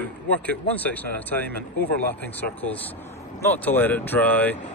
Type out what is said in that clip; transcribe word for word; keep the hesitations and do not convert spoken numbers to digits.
Work it one section at a time in overlapping circles, not to let it dry.